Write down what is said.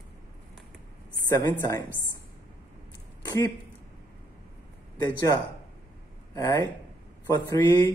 7 times. Keep the jar, all right, for 3